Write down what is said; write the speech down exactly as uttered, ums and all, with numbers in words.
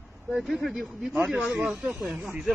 来，这头你你自己往往这回。